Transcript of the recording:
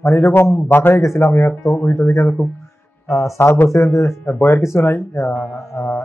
মানে এরকম বাঁকা হয়ে গেছিলাম। তো ওইটা দেখে আমি খুব স্যার বলছিলেন যে ভয়ের কিছু নাই।